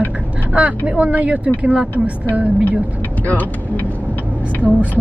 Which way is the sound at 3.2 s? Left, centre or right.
Left.